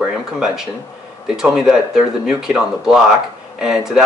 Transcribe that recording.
Aquarium Convention. They told me that they're the new kid on the block, and to that